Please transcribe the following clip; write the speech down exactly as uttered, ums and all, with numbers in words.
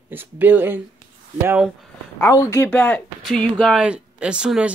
It's building. Now, I will get back to you guys as soon as.